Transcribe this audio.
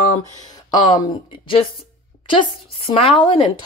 Just smiling and